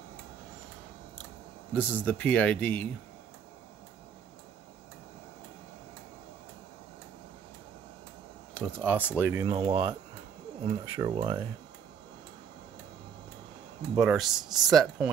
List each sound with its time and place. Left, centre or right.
1.9 s speech: centre
8.5 s speech: centre
9.0 s speech: centre
9.5 s speech: right
14.0 s speech: centre